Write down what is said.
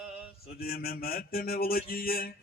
Судимими мертвими володіє.